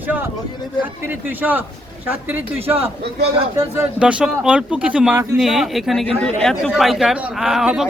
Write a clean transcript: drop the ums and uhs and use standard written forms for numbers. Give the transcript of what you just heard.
37 200, 37 200। দর্শক, অল্প কিছু মাছ নিয়ে এখানে কিন্তু এত পাইকার অবাক।